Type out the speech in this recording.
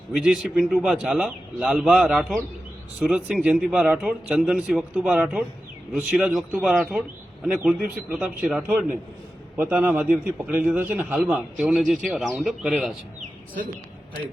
વિજયસિંહ પિન્ટુબા ઝાલા, લાલભા રાઠોડ, સુરતસિંહ જયંતિબા રાઠોડ, ચંદનસિંહ વક્તુબા રાઠોડ, ઋષિરાજ વક્તુબા રાઠોડ અને કુલદીપસિંહ પ્રતાપસિંહ રાઠોડને પોતાના માધ્યમથી પકડી લીધા છે અને હાલમાં તેઓને જે છે રાઉન્ડ અપ કરેલા છે. સાહેબ.